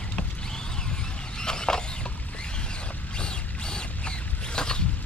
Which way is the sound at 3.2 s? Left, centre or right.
Left.